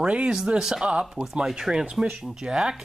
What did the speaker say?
Raise this up with my transmission jack.